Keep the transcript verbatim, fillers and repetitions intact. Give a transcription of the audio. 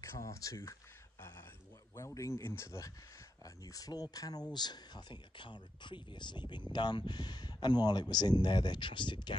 Car to uh, welding into the uh, new floor panels. I think the car had previously been done, and while it was in there, their trusted garage.